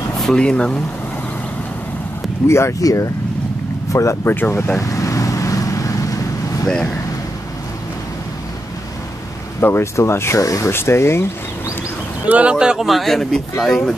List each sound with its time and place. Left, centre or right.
0.2 s speech: centre
2.4 s speech: left
2.8 s speech: left
3.9 s speech: left
4.3 s speech: left
4.7 s vehicle: left
9.6 s speech: left
10.4 s speech: left
10.7 s speech: left
12.3 s speech: right
12.7 s speech: centre